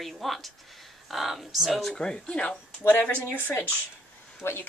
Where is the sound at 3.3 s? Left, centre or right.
Left.